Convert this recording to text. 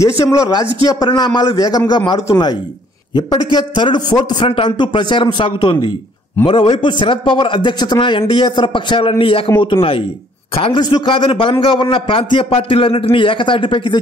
దేశంలో రాజకీయ పరిణామాలు వేగంగా మారుతున్నాయి. ఇప్పటికే third fourth front అంటూ ప్రచారం సాగుతోంది. మరోవైపు శరద్ పవార్ అధ్యక్షతన ఎన్డీయేతర పక్షాలన్నీ ఏకమవుతున్నాయి. కాంగ్రెస్ను కాదని బలంగా ఉన్న ప్రాంతీయ పార్టీలన్నింటినీ ఏకతాటిపైకి.